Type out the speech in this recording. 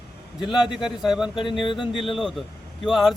जिल्हाधिकारी साहेबांकडे निवेदन दिलेलं होतं किंवा अर्ज.